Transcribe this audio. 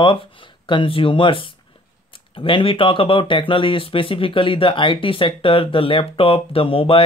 Of consumers. When we talk about technology, specifically the IT sector, the laptop, the mobile.